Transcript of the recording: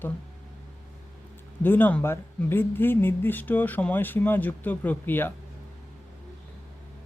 2 নম্বর, বৃদ্ধি নির্দিষ্ট সময়সীমাযুক্ত প্রক্রিয়া।